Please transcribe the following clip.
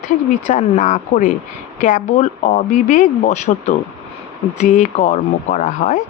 বিচার না করে কেবল অবিবেকবশত যে কর্ম করা হয়।